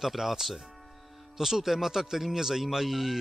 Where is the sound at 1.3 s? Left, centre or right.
Centre.